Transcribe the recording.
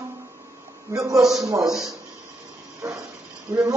Le cosmos. Le